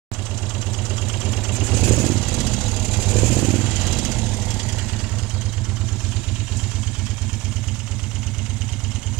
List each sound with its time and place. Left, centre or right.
1.2 s vehicle: right
1.6 s vehicle: centre
2.3 s vehicle: centre
2.8 s vehicle: centre